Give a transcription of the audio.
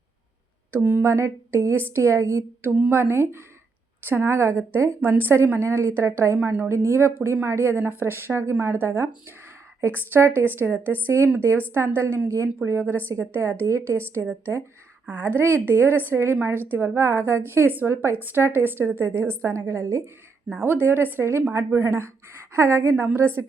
ತುಂಬಾ ಟೇಸ್ಟಿಯಾಗಿ ತುಂಬಾ ಚೆನ್ನಾಗಾಗುತ್ತೆ. ಒಂದು ಸರಿ ಮನೆಯಲ್ಲಿ ಈ ಥರ ಟ್ರೈ ಮಾಡಿ ನೋಡಿ. ನೀವೇ ಪುಡಿ ಮಾಡಿ ಅದನ್ನು ಫ್ರೆಶ್ಶಾಗಿ ಮಾಡಿದಾಗ ಎಕ್ಸ್ಟ್ರಾ ಟೇಸ್ಟ್ ಇರುತ್ತೆ. ಸೇಮ್ ದೇವಸ್ಥಾನದಲ್ಲಿ ನಿಮ್ಗೆ ಏನು ಪುಳಿಯೋಗರೆ ಸಿಗುತ್ತೆ ಅದೇ ಟೇಸ್ಟ್ ಇರುತ್ತೆ. ಆದರೆ ಈ ದೇವ್ರ ಹೆಸ್ರು ಹೇಳಿ ಮಾಡಿರ್ತೀವಲ್ವ, ಹಾಗಾಗಿ ಸ್ವಲ್ಪ ಎಕ್ಸ್ಟ್ರಾ ಟೇಸ್ಟ್ ಇರುತ್ತೆ ದೇವಸ್ಥಾನಗಳಲ್ಲಿ. ನಾವು ದೇವ್ರ ಹೆಸ್ರು ಹೇಳಿ ಮಾಡಿಬಿಡೋಣ, ಹಾಗಾಗಿ ನಮ್ಮ ರೆಸಿಪಿ.